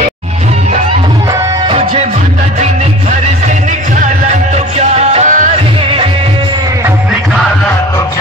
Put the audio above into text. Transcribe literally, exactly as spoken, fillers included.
तुझे माता जी ने घर से निकाला तो क्या रे, निकाला तो।